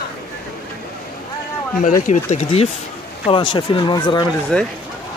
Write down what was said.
مراكب التجديف. طبعا شايفين المنظر عامل إزاي.